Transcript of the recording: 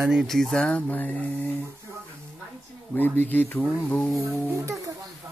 Nitizama bibi kitumbo.